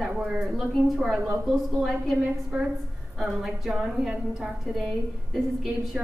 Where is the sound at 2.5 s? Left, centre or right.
Centre.